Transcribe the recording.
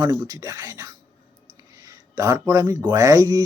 সহানুভূতি দেখায় না। তারপর আমি গয়ায় গিয়ে।